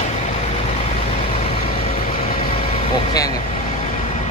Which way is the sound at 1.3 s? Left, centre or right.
Centre.